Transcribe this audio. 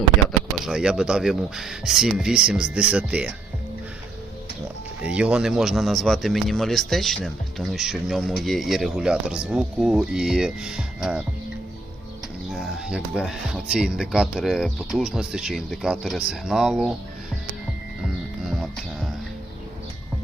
Я так вважаю, я би дав йому 7-8 з 10. От. Його не можна назвати мінімалістичним, тому що в ньому є і регулятор звуку, і якби оці індикатори потужності чи індикатори сигналу. От.